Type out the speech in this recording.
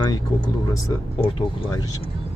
İlkokulu burası, ortaokulu ayrıca.